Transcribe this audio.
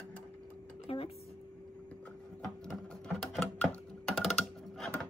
It looks.